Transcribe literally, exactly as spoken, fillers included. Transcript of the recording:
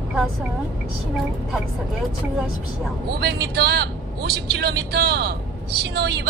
과속 및 신호 단속에 주의하십시오. 오백 미터 앞 오십 킬로미터 신호 위반.